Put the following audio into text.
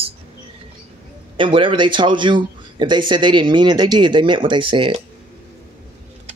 And whatever they told you, if they said they didn't mean it, they did. They meant what they said.